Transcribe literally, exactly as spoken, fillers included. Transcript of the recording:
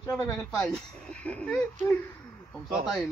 Deixa eu ver como é que ele faz. Vamos soltar ele.